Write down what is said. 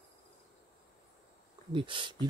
근데.